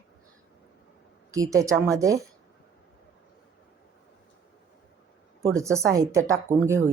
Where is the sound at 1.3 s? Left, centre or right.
Centre.